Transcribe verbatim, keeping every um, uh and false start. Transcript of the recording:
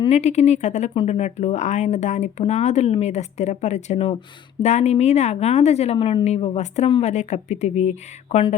ఎన్నటికిని కదలకుండునట్లు ఆయన దాని పునాదుల మీద స్థిరపరచెను. దాని మీద అగాధ జలములను నీవు వస్త్రం వలె కప్పితివి. కొండ.